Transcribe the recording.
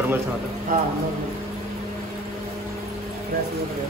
Normal सा मतलब। हाँ, normal. Fresh water है।